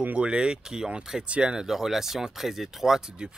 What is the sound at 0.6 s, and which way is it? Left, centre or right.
Speech, centre.